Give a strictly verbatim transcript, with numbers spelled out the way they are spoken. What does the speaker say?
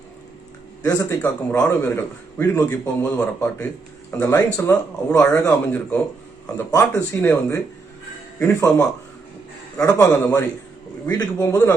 தேசத்தை காக்கும் ராணுவ வீரர்கள் வீடு நோக்கி போகும்போது வர பாட்டு. அந்த லைன்ஸ் எல்லாம் அவ்வளோ அழகாக அமைஞ்சிருக்கும். அந்த பாட்டு சீனே வந்து யூனிஃபார்மாக நடப்பாங்க. அந்த மாதிரி வீட்டுக்கு போகும்போது.